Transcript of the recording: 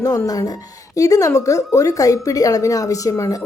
ഒന്നാണ്. ഇത് നമുക്ക് ഒരു കൈപ്പിടി അളവിന് ആവശ്യമാണ്.